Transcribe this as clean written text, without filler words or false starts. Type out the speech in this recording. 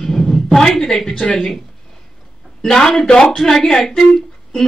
Point ಇದೆ ಈ ಪಿಕ್ಚರಲ್ಲಿ. ನಾನು ಡಾಕ್ಟರ್ ಆಗಿ I think.